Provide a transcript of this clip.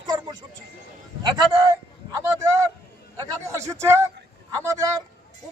কর্মসূচি এখানে আমাদের এখানে এসেছে আমাদের।